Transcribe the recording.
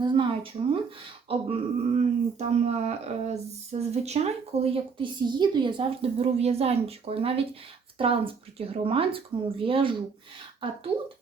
Не знаю чому. Там зазвичай, коли я кудись їду, я завжди беру в'язанечко, і навіть в транспорті громадському в'яжу. А тут